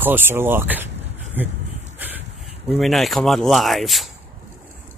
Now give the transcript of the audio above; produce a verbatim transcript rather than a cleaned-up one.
Closer look. We may not come out alive.